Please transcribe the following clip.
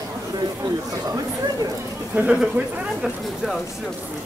こいつがなんかじゃあ。